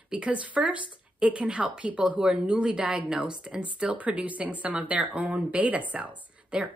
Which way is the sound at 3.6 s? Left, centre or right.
Right.